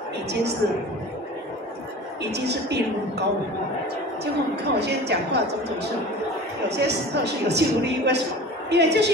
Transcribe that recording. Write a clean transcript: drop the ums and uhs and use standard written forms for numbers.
已经是病入膏肓了。结果你看我现在讲话种种是，有些时候是有气无力，为什么？因为这是。